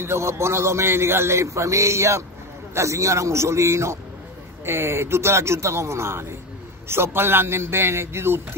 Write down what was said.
Buona domenica a lei in famiglia, la signora Musolino e tutta la giunta comunale. Sto parlando in bene di tutti.